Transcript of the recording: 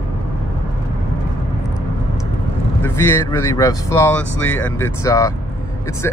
The V8 really revs flawlessly, and it's the